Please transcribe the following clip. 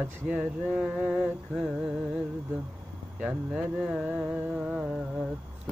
Kaç yere kırdım, yerlere attım.